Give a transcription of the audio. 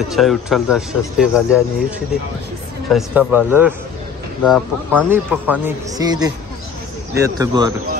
چای هوټل دا ښایستې غالیانې ایښې دي، ښایسته بالښت، دا پخوانۍ پخوانۍ کیسې دي. دې ته ګوره.